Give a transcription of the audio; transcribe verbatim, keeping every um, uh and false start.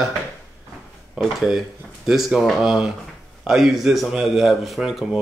Okay, this gonna, uh, I use this. I'm gonna have to have a friend come over.